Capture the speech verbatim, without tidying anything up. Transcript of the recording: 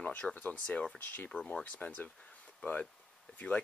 I'm not sure if it's on sale or if it's cheaper or more expensive, but if you like